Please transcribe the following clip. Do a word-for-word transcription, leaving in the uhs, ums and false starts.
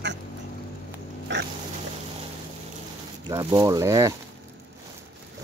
Nggak boleh.